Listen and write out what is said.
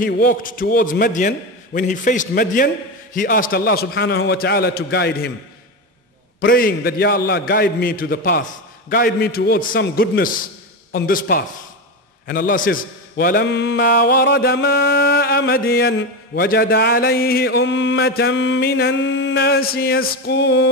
He walked towards Madyan, when he faced Madyan, he asked Allah subhanahu wa ta'ala to guide him, praying that, Ya Allah, guide me to the path, guide me towards some goodness on this path. And Allah says, وَلَمَّا وَرَدَ مَاءَ مَدْيَنَ وَجَدَ عَلَيْهِ أُمَّةً مِنَ النَّاسِ يَسْقُونَ.